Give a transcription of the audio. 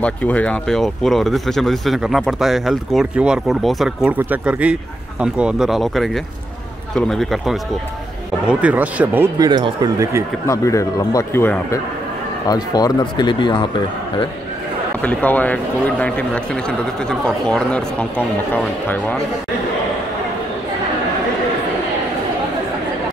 Q है यहाँ पे और पूरा रजिस्ट्रेशन करना पड़ता है। Health code, QR code, बहुत सारे कोड को चेक करके ही हमको अंदर अलाउ करेंगे। चलो मैं भी करता हूँ इसको। बहुत ही रश है, बहुत भीड़ है हॉस्पिटल, देखिए कितना भीड़ है, लंबा क्यू है यहाँ पे। आज फॉरेनर्स के लिए भी यहाँ पे है। यहाँ पे लिखा हुआ है COVID-19 vaccination registration for foreigners Hong Kong, Macau and Taiwan.